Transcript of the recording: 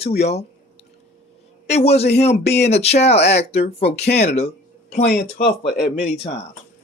Too, y'all. It wasn't him being a child actor from Canada playing tougher at many times.